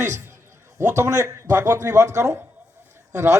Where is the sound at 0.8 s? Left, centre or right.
Right.